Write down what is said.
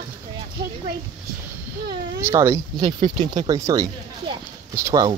Take away. Skyly, you say 15 take away 3? Yeah. It's 12.